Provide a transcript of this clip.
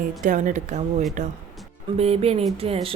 എണീറ്റ് അവനെടുക്കാൻ പോയിട്ടോ. ബേബി എണീറ്റ ശേഷം.